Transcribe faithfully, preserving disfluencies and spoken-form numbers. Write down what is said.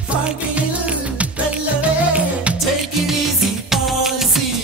வாழ்க்கையில் வெல்லவே Take it easy policy.